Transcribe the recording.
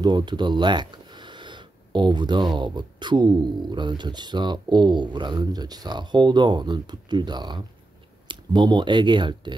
On to the leg of the, 뭐 to라는 전치사, of라는 전치사, hold on은 붙들다, 뭐뭐에게 할 때.